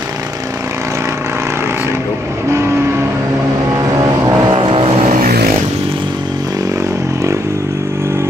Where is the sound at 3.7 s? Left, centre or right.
Right.